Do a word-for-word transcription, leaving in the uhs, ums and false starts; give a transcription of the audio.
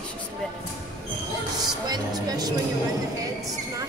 It's just a bit. It's when, especially when you're round the heads, it's my